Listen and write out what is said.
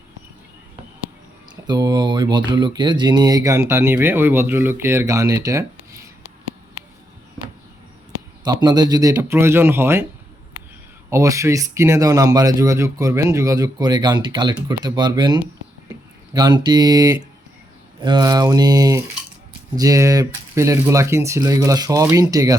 তো ওই ভদ্রলোকের, যিনি এই গানটা নেবে ওই ভদ্রলোকের গান এটা। তো আপনাদের যদি এটা প্রয়োজন হয় অবশ্যই স্ক্রিনে দেওয়া নাম্বারে যোগাযোগ করবেন, যোগাযোগ করে গানটি কালেক্ট করতে পারবেন। গানটি উনি যে প্লেটগুলা কিনছিল এগুলা সব ইনটেক।